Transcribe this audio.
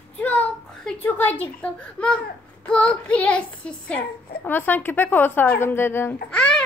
Çok çok acıktım. Ama pamuk prensesi. Ama sen köpek olsaydım dedin.